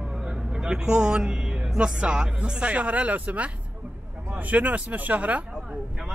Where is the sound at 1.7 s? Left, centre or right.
Centre.